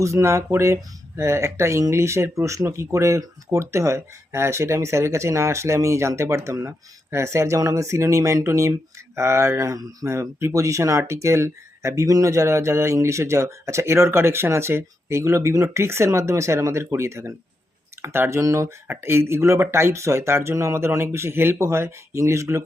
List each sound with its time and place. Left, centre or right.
0.0 s speech: right